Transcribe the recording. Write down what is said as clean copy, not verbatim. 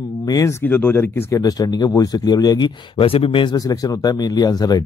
Mains की जो 2021 की अंडरस्टैंडिंग है वो इससे क्लियर हो जाएगी। वैसे भी मेंस में सिलेक्शन होता है mainly answer writing.